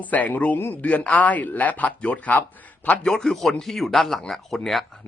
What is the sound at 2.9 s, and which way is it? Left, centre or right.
Speech, centre.